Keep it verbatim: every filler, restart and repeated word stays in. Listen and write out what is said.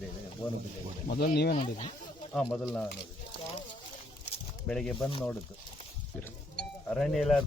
ಬೋನು ಬಿದ್ದಿದೆ. ಮೊದಲು ನೀವೇ ನೋಡಿದ್ದು? ಹಾಂ, ಮೊದಲು ನಾವು ನೋಡಿದ್ದು. ಬೆಳಗ್ಗೆ ಬಂದು ನೋಡಿದ್ದು. ಅರಣ್ಯ ಇಲಾಖೆ.